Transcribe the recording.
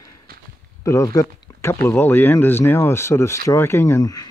But I've got a couple of oleanders now are sort of striking, and